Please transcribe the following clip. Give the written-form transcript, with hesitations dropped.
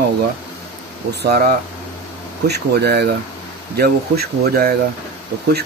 होगा वो सारा खुश्क हो जाएगा। जब वो खुश्क हो जाएगा तो खुश्क।